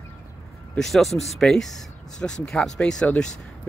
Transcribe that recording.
There's still some space, there's still some cap space, so there's